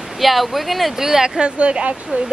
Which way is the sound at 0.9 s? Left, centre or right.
Centre.